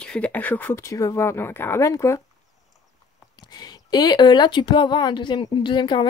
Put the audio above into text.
Tu fais à chaque fois que tu vas voir dans la caravane, quoi. Et là, tu peux avoir une deuxième caravane.